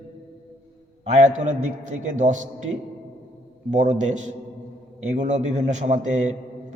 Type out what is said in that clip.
আয়তনের দিক থেকে 10টি বড় দেশ। এগুলো বিভিন্ন সময়তে।